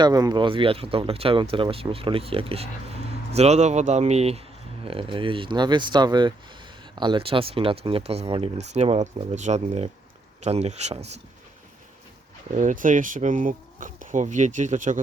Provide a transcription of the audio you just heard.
Chciałbym rozwijać hodowlę, chciałbym teraz właśnie mieć króliki jakieś z rodowodami, jeździć na wystawy, ale czas mi na to nie pozwoli, więc nie ma na to nawet żadnych szans. Co jeszcze bym mógł powiedzieć, dlaczego